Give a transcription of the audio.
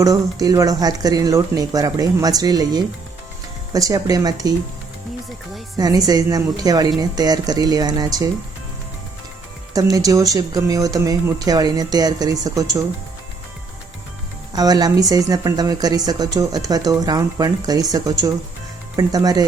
થોડો તેલવાળો હાથ કરીને લોટને એકવાર આપણે મચડી લઈએ. પછી આપણે એમાંથી નાની સાઇઝના મુઠિયા વાળીને તૈયાર કરી લેવાના છે. તમને જેવો શેપ ગમે એવો તમે મુઠિયા વાળીને તૈયાર કરી શકો છો. આવા લાંબી સાઇઝના પણ તમે કરી શકો છો અથવા તો રાઉન્ડ પણ કરી શકો છો, પણ તમારે.